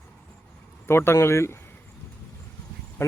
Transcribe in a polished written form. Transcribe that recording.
தோட்டங்களில்.